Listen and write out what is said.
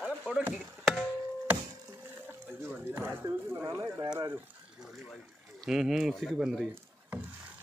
उसी की बन रही है।